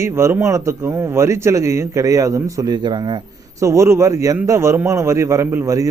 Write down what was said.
வருமானத்துக்கும் வரிச்சலுகையும் கிடையாதுன்னு சொல்லியிருக்கிறாங்க. ஸோ ஒருவர் எந்த வருமான வரி வரம்பில்.